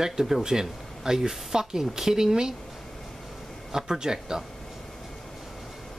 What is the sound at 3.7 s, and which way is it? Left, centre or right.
Speech, centre.